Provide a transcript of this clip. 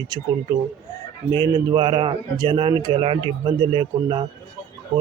ఇచ్చుకుంటూ మెయిన్ ద్వారా జనానికి ఎలాంటి ఇబ్బంది లేకుండా.